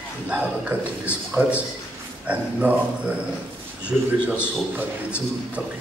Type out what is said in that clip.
الحركات اللي سبقات عندنا جوج رجال السلطة اللي تم الترقية.